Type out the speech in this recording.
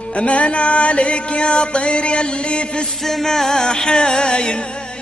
أمان عليك يا طير يلي في السماء حايم.